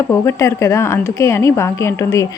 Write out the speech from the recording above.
పోగొట్టారు కదా అందుకే అని బాగి అంటుంది.